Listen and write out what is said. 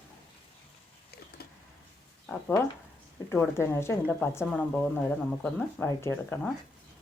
അപ്പോൾ ഇട്ട് കൊടുത്തതിന് ശേഷം ഇതിന്റെ പച്ചമണം പോകുന്നവരെ നമുക്കൊന്ന് വഴറ്റിയെടുക്കണം.